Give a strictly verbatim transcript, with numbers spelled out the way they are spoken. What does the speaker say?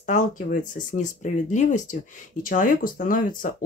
Сталкивается с несправедливостью, и человеку становится